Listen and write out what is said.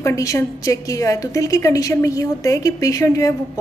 Condition check की जाए तो दिल की कंडीशन में ये होता है कि पेशेंट जो है वो।